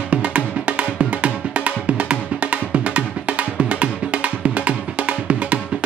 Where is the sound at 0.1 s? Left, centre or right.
Right.